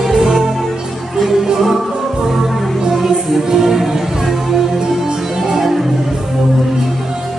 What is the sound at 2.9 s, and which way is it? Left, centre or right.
Music, centre.